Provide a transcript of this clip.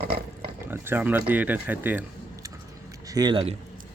আর চামড়া দিয়ে এটা খাইতে সেই লাগে।